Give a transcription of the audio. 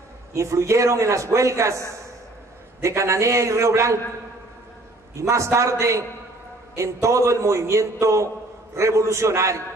Influyeron en las huelgas de Cananea y Río Blanco y más tarde en todo el movimiento revolucionario.